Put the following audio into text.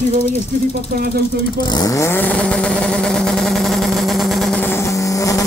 Vo vodě 4.15 auto vypadá.